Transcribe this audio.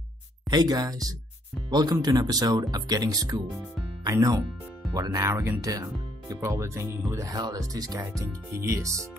Hey guys, welcome to an episode of Getting Schooled. I know, what an arrogant term. You're probably thinking, who the hell does this guy think he is?